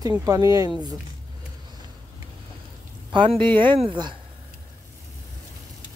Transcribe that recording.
Thing pan the ends. Pan the ends.